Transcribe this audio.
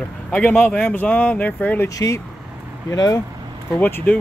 I get them off of Amazon. They're fairly cheap, you know, for what you do.